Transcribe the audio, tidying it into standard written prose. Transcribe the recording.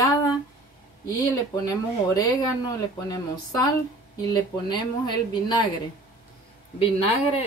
Y le ponemos orégano, le ponemos sal y le ponemos el vinagre. Vinagre.